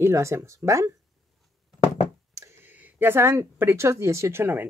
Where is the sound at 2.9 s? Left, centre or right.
Right.